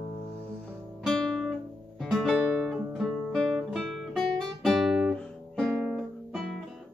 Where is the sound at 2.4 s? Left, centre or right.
Centre.